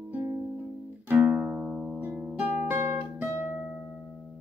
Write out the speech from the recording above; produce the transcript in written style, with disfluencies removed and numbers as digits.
(no speech)